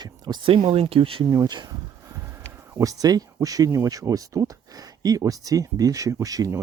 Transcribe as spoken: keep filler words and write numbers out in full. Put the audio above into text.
Ось цей маленький ущільнювач, ось цей ущільнювач ось тут і ось ці більші ущільнювачі.